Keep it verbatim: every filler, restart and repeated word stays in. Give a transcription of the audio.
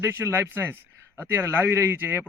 Life science અત્યારે લાવી રહી છે એ.